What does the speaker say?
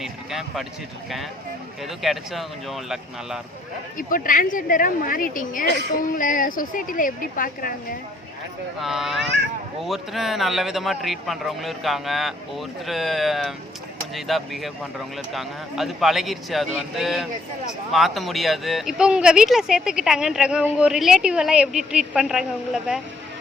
இருக்கேன், படிச்சுட்டு இருக்கேன். ஏதோ கிடைச்சா கொஞ்சம் லக் நல்லாயிருக்கும். இப்போ டிரான்ஸ்ஜெண்டராக மாறிட்டீங்க. இப்போ உங்களை சொசைட்டியில் எப்படி பார்க்குறாங்க? ஒவ்வொருத்தரும் நல்ல விதமாக ட்ரீட் பண்ணுறவங்களும் இருக்காங்க, ஒவ்வொருத்தர் கொஞ்சம் இதாக பிஹேவ் பண்ணுறவங்களும் இருக்காங்க. அது பழகிருச்சு, அது வந்து மாற்ற முடியாது. இப்போ உங்கள் வீட்டில் சேர்த்துக்கிட்டாங்கன்றாங்க, உங்கள் ரிலேட்டிவ் எல்லாம் எப்படி ட்ரீட் பண்ணுறாங்க உங்களை?